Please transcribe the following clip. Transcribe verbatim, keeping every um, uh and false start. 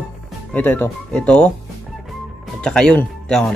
Ito, ito. Ito. At saka yun. Ito,